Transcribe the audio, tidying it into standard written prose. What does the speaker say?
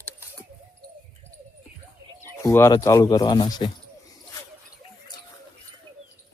ફુવારા ચાલુ કરવાના છે.